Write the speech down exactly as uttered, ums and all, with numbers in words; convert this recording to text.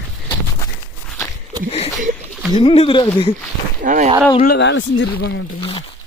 என்னதுடா அது? ஆனால் யாராவது உள்ள வேலை செஞ்சுட்டு இருப்பாங்க.